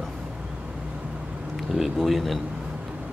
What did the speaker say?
So we go in and